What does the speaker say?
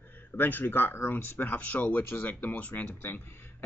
Eventually got her own spin-off show, which is like the most random thing.